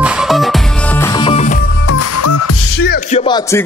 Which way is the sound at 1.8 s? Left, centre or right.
Left.